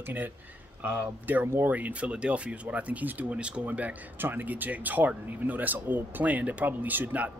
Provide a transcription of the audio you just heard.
Looking at Daryl Morey in Philadelphia is what I think he's doing, is going back trying to get James Harden, even though that's an old plan that probably should not